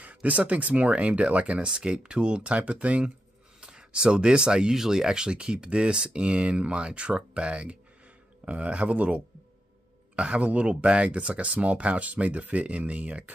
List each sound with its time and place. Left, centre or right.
0.0 s speech: right
3.6 s speech: centre